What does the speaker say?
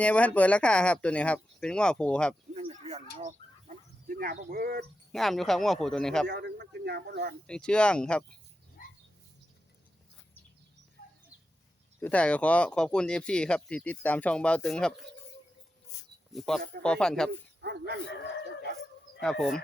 ใหญ่บ่ทันเปิดราคาครับตัวนี้ครับ เป็นงัวผู้ครับ มันเลี้ยงเนาะ มันกินหญ้าบ่เบิด งามอยู่ครับงัวผู้ตัวนี้ครับ เดียวนึงมันกินหญ้าบ่ร้อน เชื่องๆ ครับ สุดท้ายก็ขอขอบคุณ FC ครับ ที่ติดตามช่องบ่าวตึงครับ นี่พ่อพันธุ์ครับ เอานั่น ครับผม